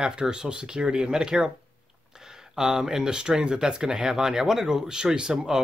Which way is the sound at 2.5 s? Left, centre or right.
Centre.